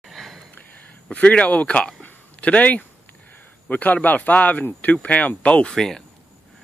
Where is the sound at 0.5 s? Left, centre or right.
Left.